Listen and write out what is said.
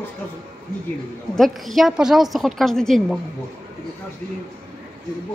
Раз в неделю выдавать. Так я, пожалуйста, хоть каждый день могу. Вот. Тебе каждый день.